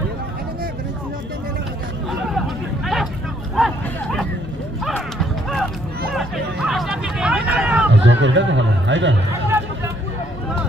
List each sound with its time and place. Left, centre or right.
2.3 s chatter: centre
3.5 s a sound: centre
6.1 s hubbub: centre
7.9 s speech: right